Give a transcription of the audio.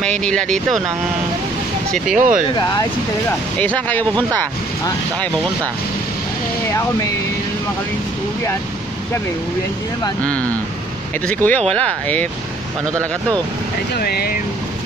Maynila dito ng City Hall. Talaga, ayos talaga. Eh, saan kayo pupunta? Ha? Saan kayo pupunta? Eh, ako may naman kami uwian. Siya may uwian din naman. Ito si Kuya, wala. Eh, ano talaga to? Eh, ito may.